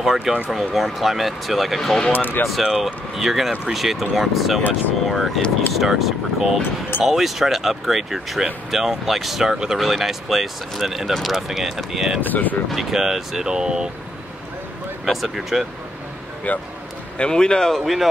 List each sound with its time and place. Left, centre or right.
0.0 s speech: centre
2.1 s speech: left
2.6 s speech: centre
9.5 s speech: centre
9.8 s speech: centre
12.3 s speech: left
12.7 s speech: centre
15.0 s speech: centre
16.5 s speech: left
17.2 s speech: centre